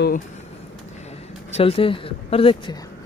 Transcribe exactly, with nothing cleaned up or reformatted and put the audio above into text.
तो चलते और देखते हैं।